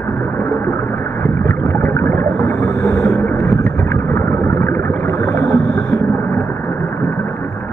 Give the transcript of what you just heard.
(no speech)